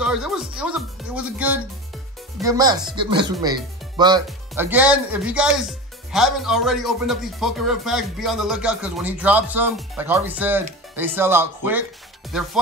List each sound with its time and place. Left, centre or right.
0.0 s speech: centre